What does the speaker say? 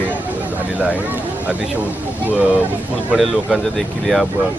झालेला आहे. अतिशय उत्स्फूर्तपणे लोकांचं देखील या.